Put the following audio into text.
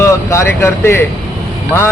कार्यकर्ते.